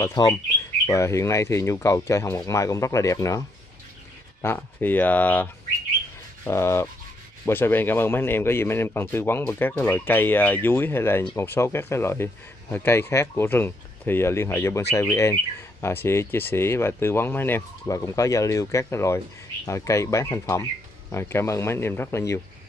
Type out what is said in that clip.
Là thơm, và hiện nay thì nhu cầu chơi hồng ngọc mai cũng rất là đẹp nữa. Đó thì Bonsai VN cảm ơn mấy anh em, có gì mấy anh em cần tư vấn về các cái loại cây dúi hay là một số các cái loại cây khác của rừng thì liên hệ với Bonsai VN sẽ chia sẻ và tư vấn mấy anh em, và cũng có giao lưu các cái loại cây bán thành phẩm. Cảm ơn mấy anh em rất là nhiều.